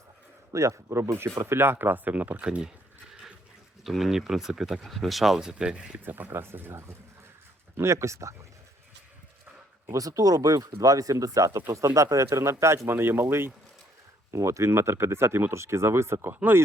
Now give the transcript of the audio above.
Ну, я робив ще профіля, красив на паркані. То мені, в принципі, так лишалося, то я і це покрасив зразу. Ну, якось так. Висоту робив 2,80. Тобто стандарт є 3 на 5, в мене є малий. От, він 1,50 м, йому трошки зависоко. Ну і